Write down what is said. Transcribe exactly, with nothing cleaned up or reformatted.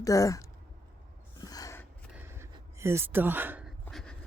Jest to.